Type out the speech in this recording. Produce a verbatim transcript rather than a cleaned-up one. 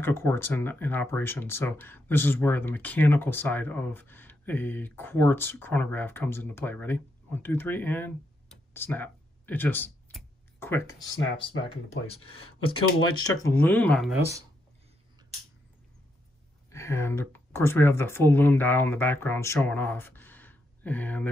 Mechaquartz in, in operation. So this is where the mechanical side of a quartz chronograph comes into play. Ready? One, two, three, and snap. It just quick snaps back into place. Let's kill the lights, check the lume on this. And of course we have the full lume dial in the background showing off. And there.